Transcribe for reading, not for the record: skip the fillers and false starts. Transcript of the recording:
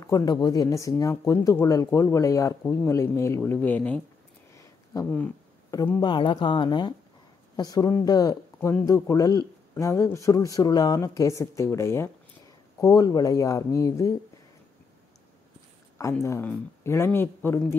உட்கொண்ட போது என்ன செஞ்சான்? கொந்து குழல் கோல்வளையார் குவிமலை மேல் விழுவேனே. ரொம்ப அழகான சுருண்ட கொந்து குழல், அதாவது சுருள் சுருளான கேசத்தை உடைய கோல் வளையார் மீது அந்த இளமை பொருந்திய.